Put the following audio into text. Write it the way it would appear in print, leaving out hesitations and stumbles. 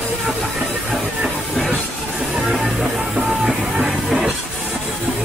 (no speech)